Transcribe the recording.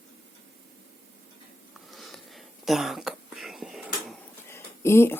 Так. І